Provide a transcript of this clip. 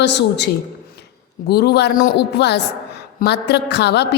શું છે? ગુરુવારનો ઉપવાસ માત્ર ખાવા.